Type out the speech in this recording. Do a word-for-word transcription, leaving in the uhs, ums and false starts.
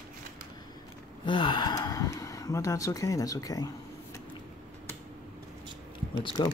But that's okay, that's okay. Let's go.